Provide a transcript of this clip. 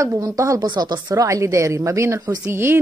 بمنتهى البساطة الصراع اللي داري ما بين الحوثيين.